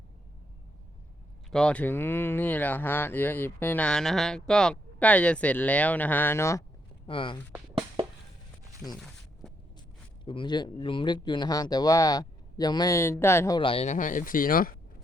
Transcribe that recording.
ก็ถึงนี่แล้วฮะเดี๋ยวอีกไม่นานนะฮะ ก็ใกล้จะเสร็จแล้วนะฮะเนาะ หลุมเยอะหลุมลึกอยู่นะฮะ แต่ว่ายังไม่ได้เท่าไหร่นะฮะ FC เนาะ